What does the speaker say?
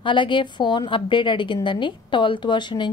అలాగే phone update అడిగిందండి, 12th version.